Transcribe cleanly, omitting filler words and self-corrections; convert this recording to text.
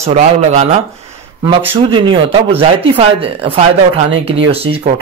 सुराग लगाना मकसूद ही नहीं होता, वो ज़ाती फ़ायदा उठाने के लिए उस चीज़ को।